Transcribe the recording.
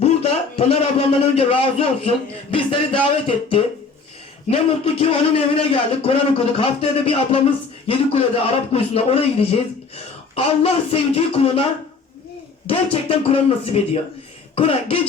Burada Pınar ablamdan önce razı olsun bizleri davet etti. Ne mutlu ki onun evine geldik, Kur'an okuduk. Haftaya da bir ablamız Yedikule'de Arap kuyusunda oraya gideceğiz. Allah sevdiği kuluna gerçekten Kur'an nasip ediyor. Kur'an gece.